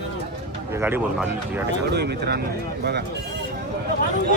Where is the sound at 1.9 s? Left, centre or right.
Right.